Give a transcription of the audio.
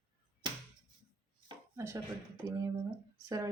अशा पद्धतीने बघा सरळ.